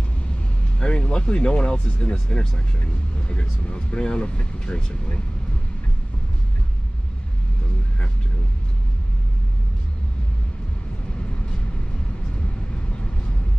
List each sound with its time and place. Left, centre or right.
0.7 s speech: left